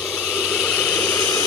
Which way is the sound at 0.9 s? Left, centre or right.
Centre.